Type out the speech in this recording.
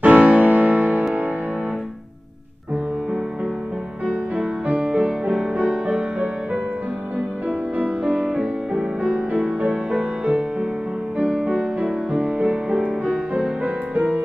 (no speech)